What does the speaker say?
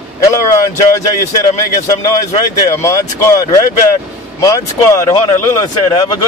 Hello, Ron Georgia. You said I'm making some noise right there. Mod Squad, right back. Mod Squad, Honolulu said, have a good